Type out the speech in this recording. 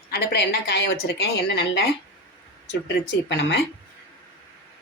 அடுப்பில் எண்ணெய் காய வச்சுருக்கேன். எண்ணெய் நல்லா சுட்டுருச்சு. இப்போ நம்ம